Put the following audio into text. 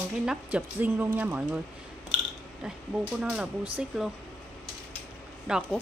Cái nắp chụp zin luôn nha mọi người. Đây, bu của nó là bu xích luôn. Đọt của.